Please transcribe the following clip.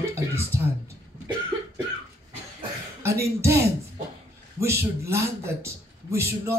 Understand. And in death, we should learn that we should not.